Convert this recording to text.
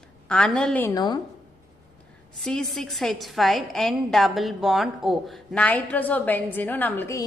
அனிலினும் C6H5 N double bond O நைட்ரோசோபென்சினும் நம்மளுக்கு.